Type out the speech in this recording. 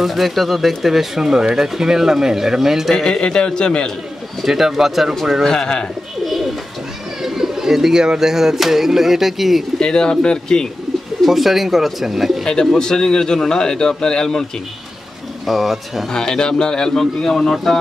উজবেকটা তো দেখতে বেশ সুন্দর। এটা ফিমেল না মেল? এটা মেলটা? এটা হচ্ছে মেল, যেটা বাচ্চার উপরে রয়েছে। হ্যাঁ হ্যাঁ। এদিকে আবার দেখা যাচ্ছে এগুলো, এটা কি? এটা আপনার কিং। পোস্টারিং করাচ্ছেন নাকি? এটা পোস্টারিং এর জন্য না, এটা আপনার অ্যালমন্ড কিং। ও আচ্ছা। হ্যাঁ, এটা আপনার অ্যালমন্ড কিং। আমার নটটা।